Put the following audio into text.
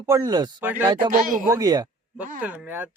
पडलंस. काय तर बघू, बघूया. बघतो ना मी.